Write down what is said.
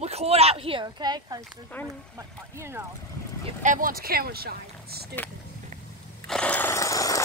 Record out here, okay? Because you know, everyone's camera shy. It's stupid.